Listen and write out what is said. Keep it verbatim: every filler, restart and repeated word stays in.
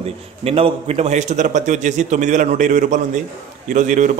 నిన్న ఒక quintal highest ధర పత్తి వచ్చేసి తొమ్మిది వేల నూట ఇరవై రూపాయలు ఉంది. ఈరోజు ఇరవై రూపాయలు.